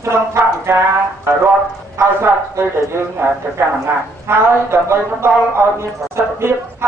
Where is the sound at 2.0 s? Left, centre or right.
Right.